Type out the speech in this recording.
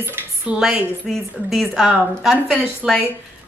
Slays, these unfinished sleigh.